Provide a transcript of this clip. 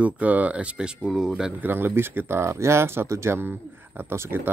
Ke SP10 dan kurang lebih sekitar ya 1 jam atau sekitar.